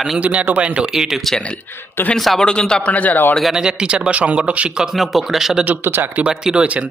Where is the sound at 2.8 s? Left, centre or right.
Left.